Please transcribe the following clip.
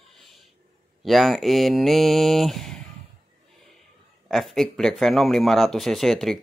Yang ini FX Black Venom 500 cc.